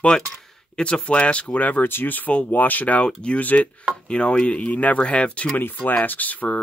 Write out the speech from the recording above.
But it's a flask, whatever, it's useful. Wash it out, use it. You know, you never have too many flasks for